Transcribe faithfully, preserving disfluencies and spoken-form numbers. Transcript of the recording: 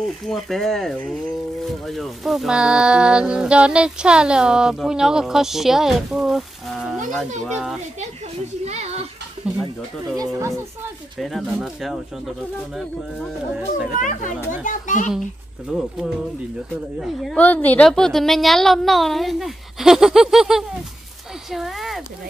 Bu bé ô ayo bu mà do nên cha là bu nhỏ có khó xía ấy bu à lan chúa lan chúa tôi đồ bé nó nó theo cho tôi đồ nó bu sai cái chẳng chúa là cái lúc bu đi nhớ tôi lại bu gì đó bu tụi mình nhá lâu no này.